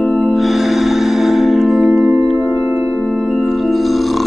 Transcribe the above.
(no speech)